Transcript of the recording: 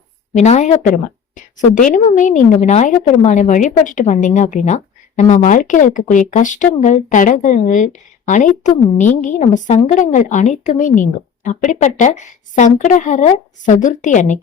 விநாயக பெருமான். ஸோ தினமுமே நீங்க விநாயக பெருமானை வழிபட்டுட்டு வந்தீங்க அப்படின்னா நம்ம வாழ்க்கையில இருக்கக்கூடிய கஷ்டங்கள், தடங்கள் அனைத்தும் நீங்கி நம்ம சங்கடங்கள் அனைத்துமே நீங்கும். அப்படிப்பட்ட சங்கடஹர சதுர்த்தி அன்னைக்கு.